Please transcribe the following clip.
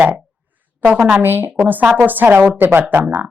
তখন আমি কোনো সাপোর্ট ছাড়া উঠতে পারতাম না।